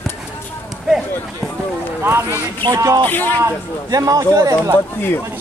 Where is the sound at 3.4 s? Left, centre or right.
Right.